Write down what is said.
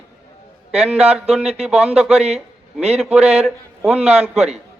Tender দুর্নীতি বন্ধ করি, মিরপুরের উন্নয়ন করি।